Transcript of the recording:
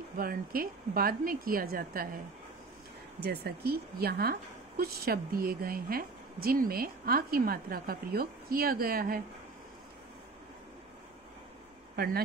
वर्ण के बाद में किया जाता है। जैसा कि यहाँ कुछ शब्द दिए गए हैं जिनमें आ की मात्रा का प्रयोग किया गया है। पढ़ना।